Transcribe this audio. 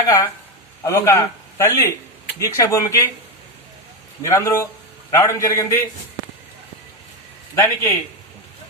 ఒక తల్లి దీక్ష భూమికి మీరందరూ రావడం జరిగింది. దానికి.